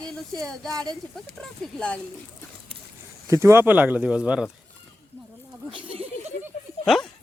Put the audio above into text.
गेलो, गाड्यांची पण ट्रॅफिक लागली. किती वापर लागला दिवसभरात? हा.